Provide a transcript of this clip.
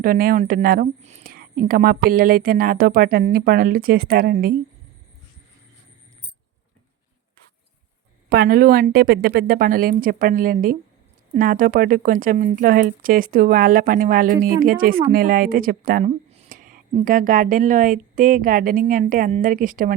ఉంటూనే ఉంటున్నారు. ఇంకా మా పిల్లలైతే నాతో పాటు అన్ని పనులు చేస్తారండి. పనులు అంటే పెద్ద పెద్ద పనులు ఏం చెప్పనులేండి, నాతో పాటు కొంచెం ఇంట్లో హెల్ప్ చేస్తూ వాళ్ళ పని వాళ్ళు నీట్గా చేసుకునేలా అయితే చెప్తాను. ఇంకా గార్డెన్లో అయితే గార్డెనింగ్ అంటే అందరికీ ఇష్టం.